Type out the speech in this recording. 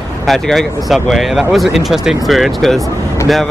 I had to go and get the subway, and that was an interesting experience because never